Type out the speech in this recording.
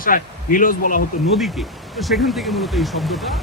Niels বলা হতো নদীকে। তো সেখান থেকে মূলত এই শব্দটা।